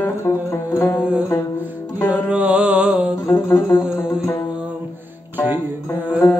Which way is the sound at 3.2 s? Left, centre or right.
Left.